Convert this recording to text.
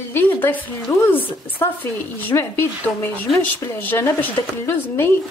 اللي يضيف اللوز صافي يجمع بيدو، ما يجمعش بالعجانه باش داك اللوز ما.